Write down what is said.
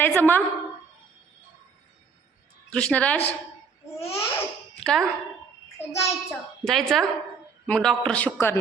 जायचं मग कृष्णराज का? जायचं. जायचं मग डॉक्टर शुक्कर.